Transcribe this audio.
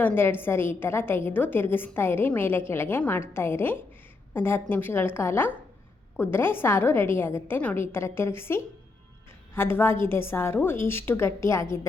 ಒಂದೆರಡು ಸರಿ ಈ ಥರ ತೆಗೆದು ತಿರುಗಿಸ್ತಾ ಇರಿ, ಮೇಲೆ ಕೆಳಗೆ ಮಾಡ್ತಾಯಿರಿ. ಒಂದು 10 ನಿಮಿಷಗಳ ಕಾಲ ಕುದ್ರೆ ಸಾರು ರೆಡಿಯಾಗುತ್ತೆ. ನೋಡಿ, ಈ ಥರ ತಿರುಗಿಸಿ ಹದವಾಗಿದೆ ಸಾರು. ಇಷ್ಟು ಗಟ್ಟಿಯಾಗಿದ್ದರೆ.